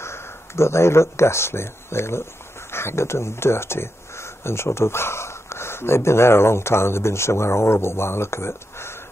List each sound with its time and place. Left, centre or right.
0.0 s speech: left